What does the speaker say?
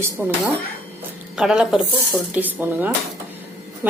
டீஸ்பூனுங்க. கடலைப்பருப்பு 1 டீஸ்பூனுங்க.